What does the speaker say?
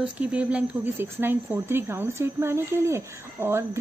उसकी वेवलेंथ होगी 6943 ground state में आने के लिए, और।